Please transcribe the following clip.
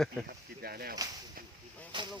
ครับฉีดยาแล้ว